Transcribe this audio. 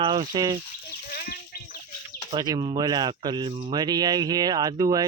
આવશે. પછી બોલા મરી આવી છે, આદુ આવી.